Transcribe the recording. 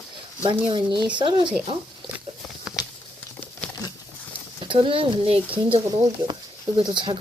많이 많이 써주세요. 저는 근데 개인적으로 이게 더 잘.